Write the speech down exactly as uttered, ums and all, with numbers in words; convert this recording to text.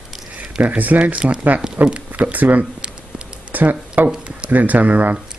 Got his legs like that. Oh, I've got to um, turn. Oh, I didn't turn him around.